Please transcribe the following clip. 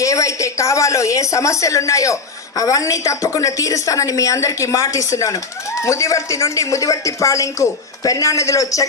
ఏవైతే కావాలో, ఏ సమస్యలున్నాయో అవన్నీ తప్పకుండా తీరుస్తానని మీ అందరికీ మాటిస్తున్నాను. ముదివర్తి నుండి ముదివర్తి పాలెంకు పెన్నా నదిలో చెక్